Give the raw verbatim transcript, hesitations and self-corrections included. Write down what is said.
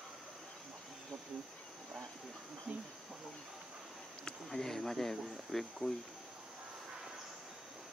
មករត់ឬបាក់ទៀតអង្គុយបោះលងអង្គុយមកចេមកចេវាអង្គុយ។